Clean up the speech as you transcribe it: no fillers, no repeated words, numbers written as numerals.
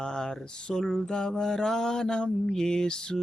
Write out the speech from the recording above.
சொல் தவறானம் இயேசு.